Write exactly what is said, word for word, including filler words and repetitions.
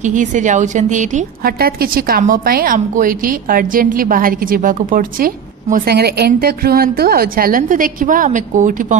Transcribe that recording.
ହିଁ ସେ ଯାଉଛନ୍ତି। ଏଇଠି ହଠାତ୍ କିଛି କାମ ପାଇଁ ଆମକୁ ଏଇଠି ଅର୍ଜେଣ୍ଟଲି ବାହାରିକି ଯିବାକୁ ପଡୁଛି। ମୋ ସାଙ୍ଗରେ ଏଣ୍ଡ ତକ୍ ରୁହନ୍ତୁ ଆଉ ଚାଲନ୍ତୁ ଦେଖିବା ଆମେ କୋଉଠି।